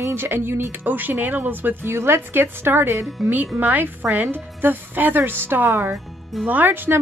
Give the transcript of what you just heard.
And unique ocean animals with you. Let's get started. Meet my friend, the feather star. Large number.